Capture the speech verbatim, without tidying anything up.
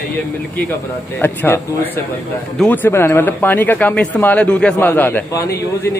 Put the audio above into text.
ये मिल्की का बनाते हैं। अच्छा। ये दूध से बनता है। दूध से बनाने मतलब पानी का कम इस्तेमाल है, दूध का इस्तेमाल ज़्यादा है। पानी यूज ही नहीं।